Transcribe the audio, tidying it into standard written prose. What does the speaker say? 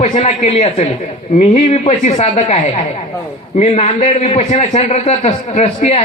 विपश्यना केली असेल. मीही विपश्यी साधक आहे. मी नांदेड विपश्यना सेंटरचा ट्रस्टी आहे.